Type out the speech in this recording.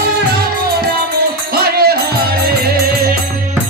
Ram Ram Hare Hare.